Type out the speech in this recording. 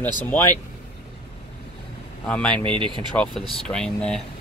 There's some weight. Our main media control for the screen there.